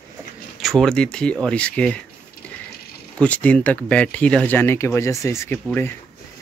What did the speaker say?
छोड़ दी थी और इसके कुछ दिन तक बैठी रह जाने के वजह से इसके पूरे।